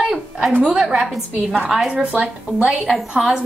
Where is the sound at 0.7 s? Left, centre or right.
Centre.